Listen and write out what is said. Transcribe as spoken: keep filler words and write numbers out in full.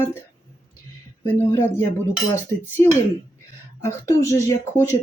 Виноград я буду класти цілим, а хто вже ж як хоче.